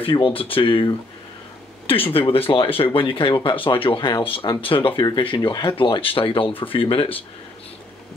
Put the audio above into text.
If you wanted to do something with this light, so when you came up outside your house and turned off your ignition, your headlight stayed on for a few minutes,